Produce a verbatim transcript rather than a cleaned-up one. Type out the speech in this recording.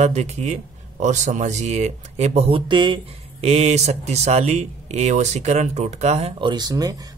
देखिए और समझिए। ये बहुत ये शक्तिशाली ये वशीकरण टोटका है और इसमें।